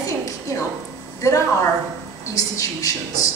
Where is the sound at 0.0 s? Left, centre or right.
Left.